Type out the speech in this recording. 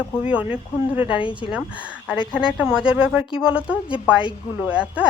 খুবই অনেকক্ষণ ধরে দাঁড়িয়েছিলাম। আর এখানে একটা মজার ব্যাপার কি বলতো, যে বাইকগুলো এত।